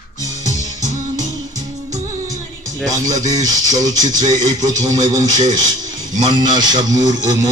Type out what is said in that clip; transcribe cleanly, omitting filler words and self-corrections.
বাংলাদেশ চলচ্চিত্রে এই প্রথম এবং শেষ মান্না, শাবনূর ও।